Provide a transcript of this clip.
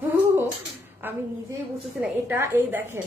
আমি নিজেই বুঝতেছি না এটা। এই দেখেন।